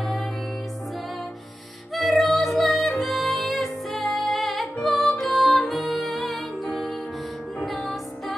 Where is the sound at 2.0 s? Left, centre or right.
Centre.